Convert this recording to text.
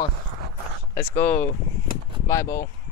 Let's go. Bye, ball.